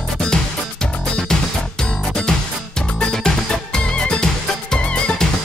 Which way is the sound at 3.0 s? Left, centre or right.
Centre.